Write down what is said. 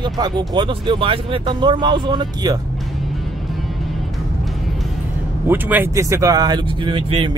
Apagou o código, não se deu mais, a caminhonete tá normalzona aqui, ó. O último RTC com a Hilux incrivelmente vermelha.